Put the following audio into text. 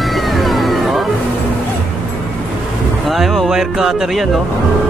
Oh. Ay mo, wire cutter yan, oh.